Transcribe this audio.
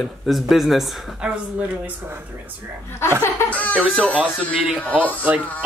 This business. I was literally scrolling through Instagram. It was so awesome meeting all